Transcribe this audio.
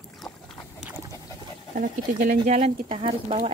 Kalau kita jalan-jalan, kita harus bawa.